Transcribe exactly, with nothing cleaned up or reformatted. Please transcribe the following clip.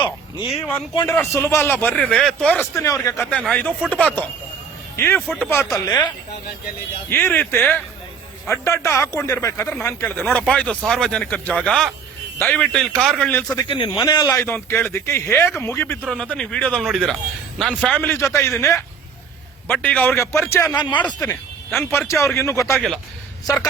ನೀವ್ ಅನ್ಕೊಂಡಿರೋ ಸುಲಭ ಅಲ್ಲ, ಬರ್ರಿ ರೇ, ತೋರಿಸ್ತೀನಿ ಅವ್ರಿಗೆ ಕತೆನ. ಇದು ಫುಟ್ಪಾತ್. ಈ ಫುಟ್ಪಾತ್ ಅಲ್ಲಿ ಈ ರೀತಿ ಅಡ್ಡಡ್ಡ ಹಾಕೊಂಡಿರ್ಬೇಕಾದ್ರೆ ನಾನ್ ಕೇಳಿದೆ, ನೋಡಪ್ಪ, ಇದು ಸಾರ್ವಜನಿಕರ ಜಾಗ, ದಯವಿಟ್ಟು ಇಲ್ಲಿ ಕಾರ್ಗಳು ನಿಲ್ಸೋದಕ್ಕೆ ನಿನ್ ಮನೆ ಅಲ್ಲ ಇದು ಅಂತ ಕೇಳಿದಕ್ಕೆ ಹೇಗೆ ಮುಗಿಬಿದ್ರು ಅನ್ನೋದು ನೀವು ವಿಡಿಯೋದಲ್ಲಿ ನೋಡಿದೀರಾ. ನಾನು ಫ್ಯಾಮಿಲಿ ಜೊತೆ ಇದ್ದೀನಿ, ಬಟ್ ಈಗ ಅವ್ರಿಗೆ ಪರಿಚಯ ನಾನು ಮಾಡಿಸ್ತೀನಿ. ನನ್ನ ಪರಿಚಯ ಅವ್ರಿಗೆ ಇನ್ನೂ ಗೊತ್ತಾಗಿಲ್ಲ ಸರ್.